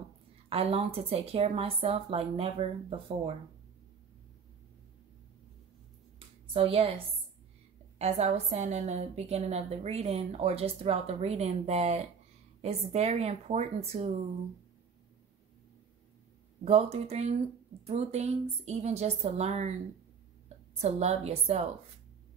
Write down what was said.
I long to take care of myself like never before. So yes, as I was saying in the beginning of the reading, or just throughout the reading, that it's very important to go through things, even just to learn to love yourself.